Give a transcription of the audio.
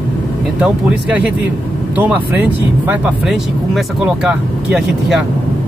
Então por isso que a gente toma a frente, vai para frente e começa a colocar o que a gente já